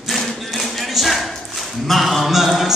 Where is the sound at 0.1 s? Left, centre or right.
Centre.